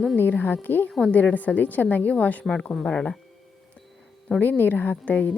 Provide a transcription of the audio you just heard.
ನೀರು ಹಾಕಿ ಒಂದೆರಡು ಸಲ ಚೆನ್ನಾಗಿ ವಾಶ್ ಮಾಡ್ಕೊಂಬರೋಣ. ನೋಡಿ, ನೀರು ಹಾಕ್ತಾಯಿದ್ದೀನಿ.